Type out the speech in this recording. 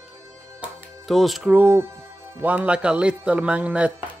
Two screw, one like a little magnet.